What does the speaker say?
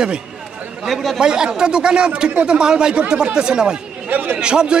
ভাই একটা দোকানে ঠিক মতো মাল বাই করতে পারতেছে না ভাই, সব।